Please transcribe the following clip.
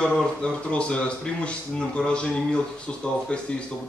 Артроз с преимущественным поражением мелких суставов костей стоп.